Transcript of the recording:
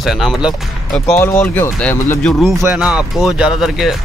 है ना, मतलब कॉल वॉल के होते हैं, मतलब जो रूफ है ना आपको ज़्यादातर के।